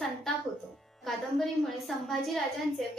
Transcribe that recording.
संताप होतो. कादंबरीमुळे संभाजी राजांचे.